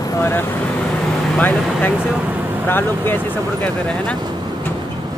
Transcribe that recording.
और भाई लोग को thanks you, और आप लोग भी ऐसे सपोर्ट करते रहे ना।